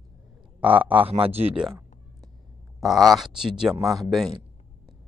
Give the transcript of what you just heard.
A Armadilha. A Arte de Amar Bem.